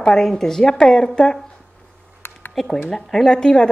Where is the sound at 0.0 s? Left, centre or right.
Centre.